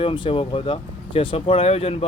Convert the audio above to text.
સ્વયંસેવકો હતા, જે સફળ આયોજન.